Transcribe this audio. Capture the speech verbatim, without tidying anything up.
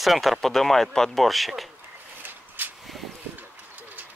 Центр поднимает подборщик.